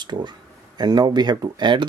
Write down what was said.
Store. And now we have to add.